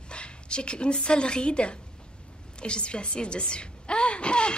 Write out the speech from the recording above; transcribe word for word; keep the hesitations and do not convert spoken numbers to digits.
J'ai qu'une seule ride et je suis assise dessus.